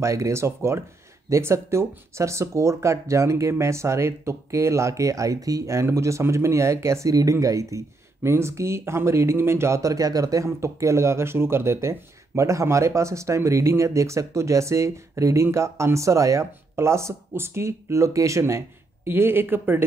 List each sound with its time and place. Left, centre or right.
0.0 s speech: right
19.0 s speech: right